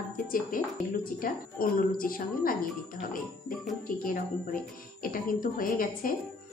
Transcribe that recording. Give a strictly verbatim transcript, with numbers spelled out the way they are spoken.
হাতে চেপে লুচিটা অন্য লুচির সঙ্গে লাগিয়ে দিতে হবে। দেখুন ঠিক এরকম করে এটা কিন্তু হয়ে গেছে।